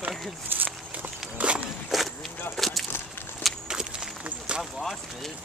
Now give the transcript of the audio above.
I've lost it.